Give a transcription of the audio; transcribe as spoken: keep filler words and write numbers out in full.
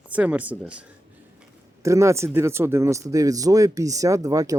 Це Мерседес. тринадцять тисяч дев'ятсот дев'яносто дев'ять Зоя, п'ятдесят два.